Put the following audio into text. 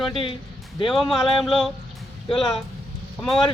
దేవమ్మ ఆలయంలో ఇవాళ అమ్మవారి.